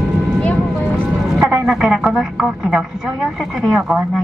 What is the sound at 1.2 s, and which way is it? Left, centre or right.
Speech, centre.